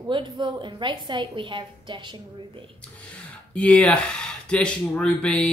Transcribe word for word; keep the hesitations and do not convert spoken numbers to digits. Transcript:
Woodville in race eight, we have Dashing Ruby. Yeah, Dashing Ruby.